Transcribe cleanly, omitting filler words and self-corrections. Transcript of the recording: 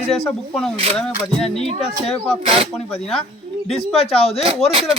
3 டேஸாக புக் பண்ணவங்களுக்கு எல்லாமே பார்த்தீங்கன்னா நீட்டாக சேஃபாக பேக் பண்ணி பார்த்தீங்கன்னா டிஸ்பேச் ஆகுது. ஒரு சில.